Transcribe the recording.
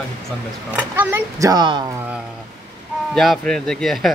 पसंद है इसका। जा जा फ्रेंड देखिए।